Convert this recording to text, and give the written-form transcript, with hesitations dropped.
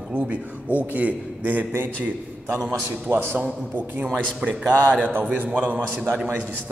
Clube, ou que de repente está numa situação um pouquinho mais precária, talvez mora numa cidade mais distante.